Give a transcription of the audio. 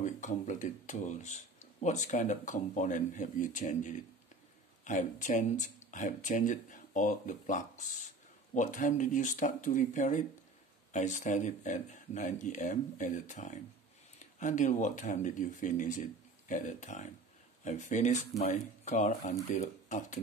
With completed tools. What kind of component have you changed it? I have changed all the plugs. What time did you start to repair it? I started at 9 a.m. at the time. Until what time did you finish it at the time? I finished my car until afternoon.